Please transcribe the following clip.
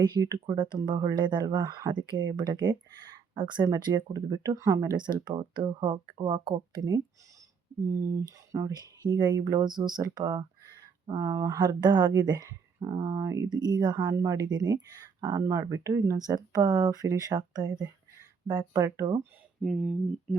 Heat ಕೂಡ ತುಂಬ ಒಳ್ಳೆಯದಲ್ವ? ಅದಕ್ಕೆ ಬೆಳಗ್ಗೆ ಅಗಸೆ ಮಜ್ಜಿಗೆ ಕುಡಿದ್ಬಿಟ್ಟು ಆಮೇಲೆ ಸ್ವಲ್ಪ ಹೊತ್ತು ವಾಕ್ ಹೋಗ್ತೀನಿ. ನೋಡಿ, ಈಗ ಈ ಬ್ಲೌಸು ಸ್ವಲ್ಪ ಅರ್ಧ ಆಗಿದೆ. ಇದು ಈಗ ಆನ್ ಮಾಡಿದ್ದೀನಿ. ಆನ್ ಮಾಡಿಬಿಟ್ಟು ಇನ್ನೊಂದು ಸ್ವಲ್ಪ ಫಿನಿಶ್ ಆಗ್ತಾಯಿದೆ ಬ್ಯಾಕ್ ಪಾರ್ಟು.